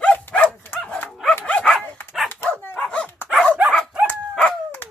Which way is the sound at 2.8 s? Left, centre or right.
Centre.